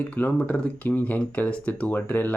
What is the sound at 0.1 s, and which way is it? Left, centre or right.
Speech, left.